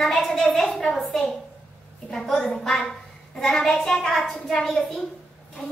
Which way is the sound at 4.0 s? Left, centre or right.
Centre.